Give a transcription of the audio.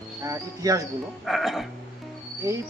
ইতিহাসগুলো। এই।